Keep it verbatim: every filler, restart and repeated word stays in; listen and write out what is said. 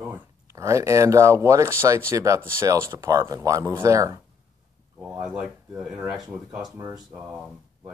Going. All right, and uh, what excites you about the sales department? Why move there? Um, well, I like the interaction with the customers. Um, like.